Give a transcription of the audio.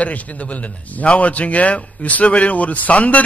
Perished in the wilderness. ஞாபகம் வச்சுங்க, இஸ்ரவேலின் ஒரு சந்ததி.